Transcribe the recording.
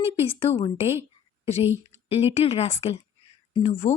అనిపిస్తూ ఉంటే, రేయ్ లిటిల్ రాస్కెల్, నువ్వు.